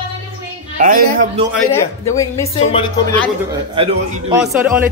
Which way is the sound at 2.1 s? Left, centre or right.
Centre.